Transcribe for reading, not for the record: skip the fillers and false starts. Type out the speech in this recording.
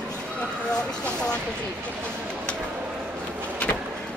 Ja, ich mach.